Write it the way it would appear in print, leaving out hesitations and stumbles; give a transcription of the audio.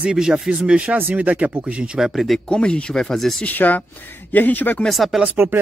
Já fiz o meu chazinho e daqui a pouco a gente vai aprender como a gente vai fazer esse chá. E a gente vai começar pelas propriedades.